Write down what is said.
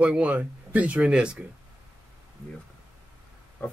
1 featuring Niska. Yeah.